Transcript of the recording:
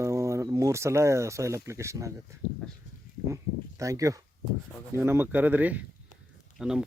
ಮೂರು ಸಲ soil application ಆಗುತ್ತೆ. ಹ್ಞೂ, thank you. ನೀವು ನಮಗೆ ಕರೆದ್ರಿ ನಮ್ಮ.